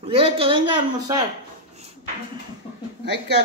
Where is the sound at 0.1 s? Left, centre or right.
Centre.